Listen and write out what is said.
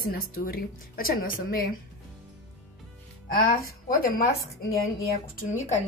Sina story. Wacha niwasomee. What the mask ni ya kutumika.